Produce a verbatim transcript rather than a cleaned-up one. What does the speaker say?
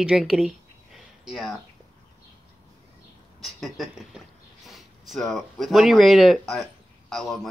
Drinkity. Yeah. So, with What do you rate it? I I love my.